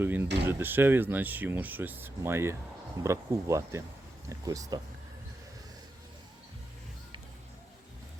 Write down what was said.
Він дуже дешевий, значить, йому щось має бракувати. Якось так.